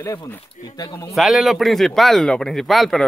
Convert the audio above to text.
Teléfono. Y está como Sale lo principal, pero.